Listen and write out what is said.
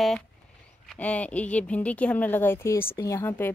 है ये भिंडी की हमने लगाई थी इस यहाँ पे।